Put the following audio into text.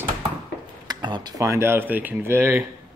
I'll have to find out if they convey.